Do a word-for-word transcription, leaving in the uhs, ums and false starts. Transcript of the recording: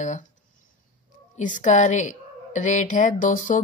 इसका रे, रेट है दो सौ।